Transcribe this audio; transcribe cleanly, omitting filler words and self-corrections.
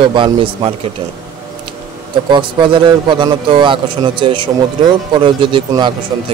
Burmese মার্কেটে। তো কক্সবাজারের প্রধানত আকর্ষণ হচ্ছে সমুদ্র, পরেও যদি কোনো আকর্ষণ।